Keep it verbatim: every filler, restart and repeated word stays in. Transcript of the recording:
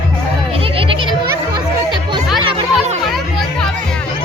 এটা এটাকে এরকম ভাবে পজ করতে, পজ করে আবার বলতে হবে।